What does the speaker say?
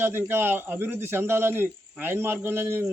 ఇంకా అభివృద్ధి చెందాలని ఆయన మార్గంలో.